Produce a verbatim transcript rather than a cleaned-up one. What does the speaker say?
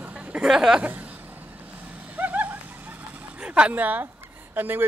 Thanh nè, thanh niên.